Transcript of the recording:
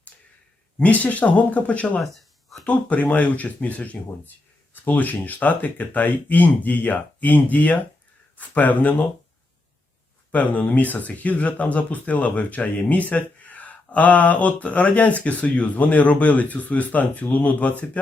Місячна гонка почалась. Хто приймає участь в місячній гонці? Сполучені Штати, Китай, Індія. Індія впевнено, місяцехід вже там запустила, вивчає місяць. А от Радянський Союз, вони робили цю свою станцію Луну 25.